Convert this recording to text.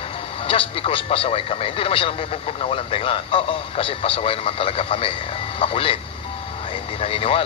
Just because pasaway kami. Hindi naman siya nambubugbog na walang dahilan. Oo. Kasi pasaway naman talaga kami. Makulit. Ay, hindi naniniwala.